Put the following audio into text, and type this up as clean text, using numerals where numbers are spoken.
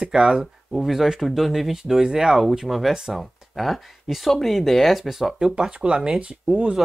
Caso, o Visual Studio 2022 é a última versão. Tá? E sobre IDEs, pessoal, eu particularmente uso